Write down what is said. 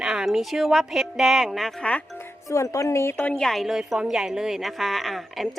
มีชื่อว่าเพชรแดงนะคะ ส่วนต้นนี้ต้นใหญ่เลยฟอร์มใหญ่เลยนะคะแอม